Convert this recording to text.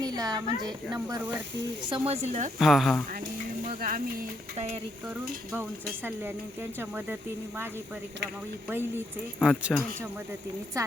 म्हणजे नंबरवरती समजलं. हां हां आणि मग आम्ही तयारी करून भाऊंच्या सल्ल्याने, त्यांच्या मदतीने, माझी परिक्रमा ही पहिलीच आहे. त्यांच्या मदतीने.